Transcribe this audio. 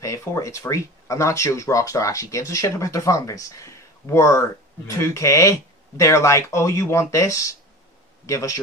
Pay for it, it's free. And that shows Rockstar actually gives a shit about their fan base. Where 2K, they're like, oh, you want this? Give us your